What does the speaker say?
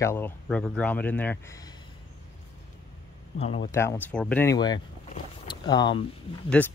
Got a little rubber grommet in there. I don't know what that one's for, but anyway, this